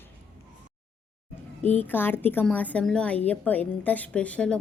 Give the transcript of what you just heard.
ఈ కార్తీక మాసంలో అయ్యప్ప ఎంత స్పెషల్.